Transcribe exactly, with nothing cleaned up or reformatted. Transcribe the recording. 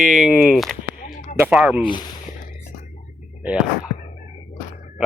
The farm. Ayan.